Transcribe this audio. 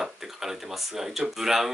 って書かれてますが、一応ブラウン。